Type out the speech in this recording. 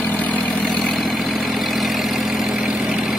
(no speech)